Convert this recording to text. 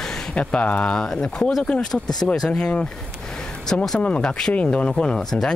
やっぱ皇族の人ってすごいその辺、そもそも学習院どうのこうのその。